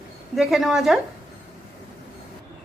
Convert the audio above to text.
দেখে নেওয়া যাক।